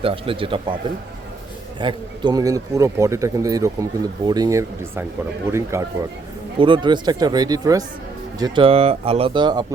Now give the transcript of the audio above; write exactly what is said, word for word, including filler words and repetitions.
আসলে যেটা পাবেন, একদম কিন্তু পুরো বডিটা কিন্তু এরকম কিন্তু বোরিংয়ের ডিজাইন করা, বোরিং কাটওয়ার্ক। পুরো ড্রেসটা একটা রেডি ড্রেস, যেটা আলাদা আপনার।